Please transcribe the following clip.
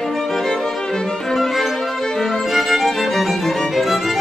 (no speech)